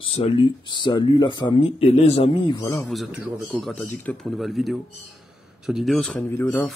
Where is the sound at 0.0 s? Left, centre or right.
Left.